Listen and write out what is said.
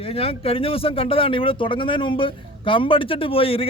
ഞാൻ കഴിഞ്ഞ ദിവസം കണ്ടതാണ്, ഇവിടെ തുടങ്ങുന്നതിന് മുമ്പ് കമ്പടിച്ചിട്ട് പോയി.